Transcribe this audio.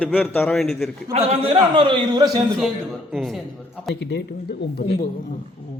பேர் தர வேண்டியது இருக்கு. அது வந்ததுன்னா இன்னொரு 20 ரூபா சேர்ந்து சேர்ந்து வரும், சேர்ந்து வரும். இன்னைக்கு டேட் வந்து 9. 9.